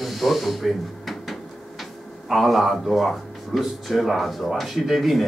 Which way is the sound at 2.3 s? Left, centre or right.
Centre.